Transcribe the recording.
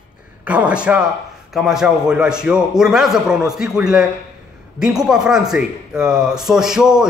Cam așa o voi lua și eu. Urmează pronosticurile din Cupa Franței. Sochaux.